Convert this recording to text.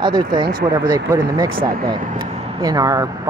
Other things, whatever they put in the mix that day. In our